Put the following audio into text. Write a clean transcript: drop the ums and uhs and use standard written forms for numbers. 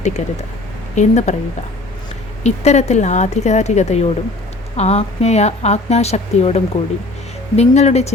ക്കരുത് എന്ന് പറയുക. ഇത്തരത്തിൽ ആധികാരികതയോടും ആജ്ഞാശക്തിയോടും കൂടി നിങ്ങളുടെ.